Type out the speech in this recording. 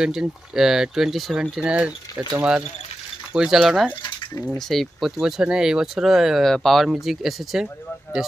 2017-এর তোমার পরিচালনা। সেই প্রতি বছর নেই, এই বছরও পাওয়ার মিউজিক এসেছে।